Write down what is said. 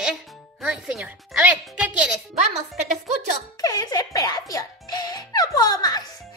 Ay, señor. A ver, ¿qué quieres? Vamos, que te escucho. ¡Qué desesperación! No puedo más.